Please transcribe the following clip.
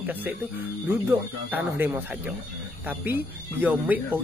ลิขสิทธิ์ tu duduk tanoh demo sajo. Tapi dio ambik